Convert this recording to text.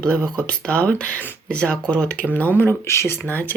Особливих обставин за коротким номером 16.